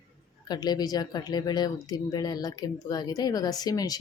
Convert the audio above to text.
ಕಡಲೆ ಬೀಜ, ಕಡಲೆಬೇಳೆ, ಉದ್ದಿನಬೇಳೆ ಎಲ್ಲ ಕೆಂಪಗಾಗಿದೆ. ಇವಾಗ ಹಸಿಮೆಣ್ಸಿನ.